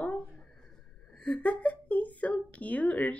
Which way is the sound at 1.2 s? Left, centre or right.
Left.